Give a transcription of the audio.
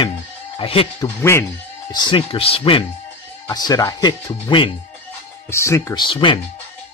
I hit to win. It's sink or swim. I said I hit to win. It's sink or swim.